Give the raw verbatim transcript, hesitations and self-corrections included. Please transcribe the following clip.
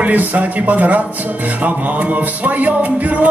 Плясать и подраться, а мама в своем берлоге.